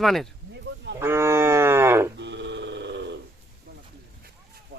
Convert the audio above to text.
মানের।